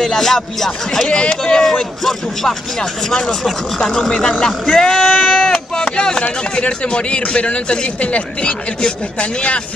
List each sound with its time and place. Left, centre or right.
0.1 s a man's voice: centre; by 9.6 s left